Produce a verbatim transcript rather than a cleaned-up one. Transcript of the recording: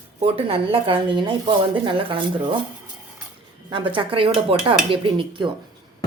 போட்டு நல்லா கலந்திங்கன்னா இப்போ வந்து நல்லா கலந்துரும். நம்ம சர்க்கரையோடு போட்டால் அப்படி அப்படி நிற்கும்.